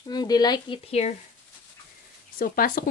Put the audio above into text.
They like it here. So, pasok.